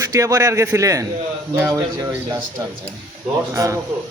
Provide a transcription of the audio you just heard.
কুষ্টিয়া পরে আর গেছিলেন? না, ওই যে ওই লাস্ট আছে। হ্যাঁ।